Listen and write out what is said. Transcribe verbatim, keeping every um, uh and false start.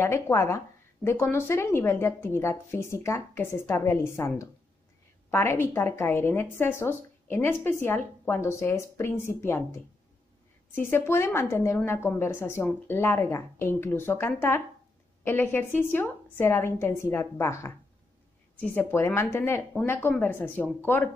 Adecuada de conocer el nivel de actividad física que se está realizando, para evitar caer en excesos, en especial cuando se es principiante. Si se puede mantener una conversación larga e incluso cantar, el ejercicio será de intensidad baja. Si se puede mantener una conversación corta,